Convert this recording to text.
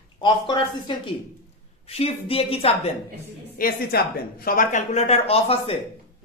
Of করার system কি? Shift দিয়ে কি চাপবেন? এসি চাপবেন। সবার ক্যালকুলেটর অফ আছে?